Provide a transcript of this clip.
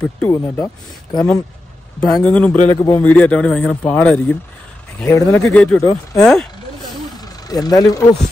പെട്ടുപോകുന്നു കേട്ടോ. കാരണം ബാങ്കോങ്ങിന് നുബ്രയിലൊക്കെ പോകുമ്പോൾ വീഡിയോ ആയിട്ടാൻ വേണ്ടി ഭയങ്കര പാടായിരിക്കും. എവിടെ നിന്നൊക്കെ കയറ്റു കേട്ടോ. എന്തായാലും ഓ.